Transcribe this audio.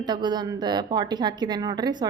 ತೆಗೆದೊಂದು ಪಾಟಿಗೆ ಹಾಕಿದೆ ನೋಡ್ರಿ.